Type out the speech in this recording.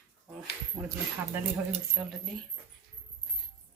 মোৰ এইফালে ভাত দালি হৈ গৈছে অলৰেডি।